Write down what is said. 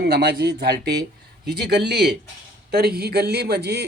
गमाजी झालटे ही जी गल्ली आहे, तर ही गल्ली म्हणजे.